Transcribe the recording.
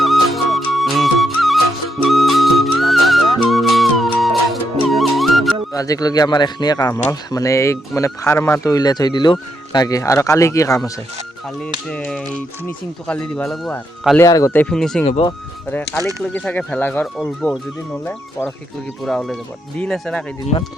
আজিকলৈকে আমাৰ এইখিনিয়ে কাম হ'ল, মানে এই মানে ফাৰ্মাটো উলিয়াই থৈ দিলোঁ তাকে। আৰু কালি কি কাম আছে? কালি এই ফিনিচিংটো কালি দিব লাগিব আৰু। কালি আৰু গোটেই ফিনিচিং হ'ব। কালিক লৈকে চাগে ভেলাঘৰ ওলব, যদি নলে পৰহিক লৈকে পূৰা ওলাই যাব। দিন আছে না কেইদিনমান।